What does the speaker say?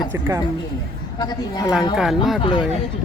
กิจกรรม อลังการมากเลย